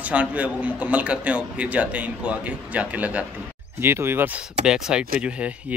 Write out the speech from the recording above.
छांट जो है वो मुकम्मल करते हैं और फिर जाते हैं इनको आगे जाके लगाते हैं। जी तो viewers, back side पे जो है ये।